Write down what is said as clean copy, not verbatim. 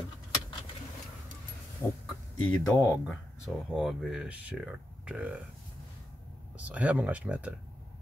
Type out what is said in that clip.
Och idag så har vi kört så här många kilometer.